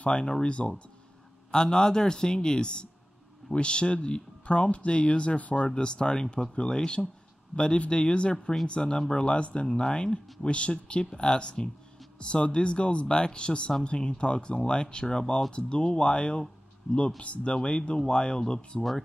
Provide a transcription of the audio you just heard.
Final result. Another thing is we should prompt the user for the starting population, but if the user prints a number less than 9, we should keep asking. So this goes back to something he talks on lecture about do while loops. The way do while loops work.